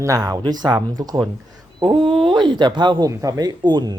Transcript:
หนาวด้วยซ้ำทุกคน โอ้ย แต่ผ้าห่มทำให้อุ่น